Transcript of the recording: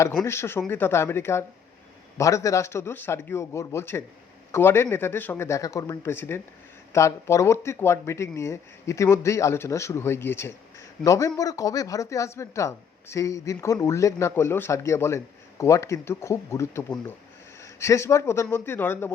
তার ঘনিষ্ঠ সঙ্গী তথা আমেরিকার ভারতের রাষ্ট্রদূত সার্গিও গোর বলছেন, কোয়াডের নেতাদের সঙ্গে দেখা করবেন প্রেসিডেন্ট। তার পরবর্তী কোয়াড মিটিং নিয়ে ইতিমধ্যেই আলোচনা শুরু হয়ে গিয়েছে। নভেম্বরে কবে ভারতে আসবেন ট্রাম্প সেই দিনক্ষণ উল্লেখ না করলেও সার্গিও বলেন, কোয়াড কিন্তু খুব গুরুত্বপূর্ণ। শেষবার প্রধানমন্ত্রী নরেন্দ্র